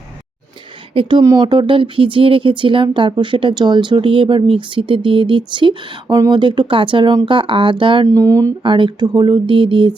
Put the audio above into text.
একটু মটর ডাল ভিজিয়ে রেখেছিলাম, তারপর সেটা জল ঝরিয়ে এবার মিক্সিতে দিয়ে দিচ্ছি। ওর মধ্যে একটু কাঁচা লঙ্কা, আদা, নুন আর একটু হলুদ দিয়ে দিয়েছি।